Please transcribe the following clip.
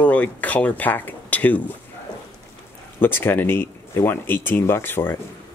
Polaroid Colorpak 2. Looks kind of neat. They want 18 bucks for it.